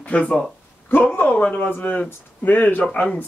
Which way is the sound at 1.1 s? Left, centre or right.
Left.